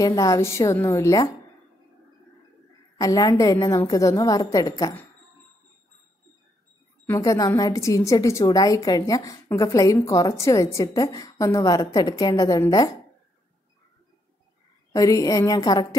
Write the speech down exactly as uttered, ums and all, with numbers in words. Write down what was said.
ആവശ്യമൊന്നുമില്ല. അല്ലാണ്ട് തന്നെ നമുക്കിതൊന്ന് വറുത്തെടുക്കാം. നമുക്ക് നന്നായിട്ട് ചീഞ്ചട്ടി ചൂടായി കഴിഞ്ഞാൽ നമുക്ക് ഫ്ലെയിം കുറച്ച് വെച്ചിട്ട് ഒന്ന് വറുത്തെടുക്കേണ്ടതുണ്ട്. ഒരു ഞാൻ കറക്റ്റ്.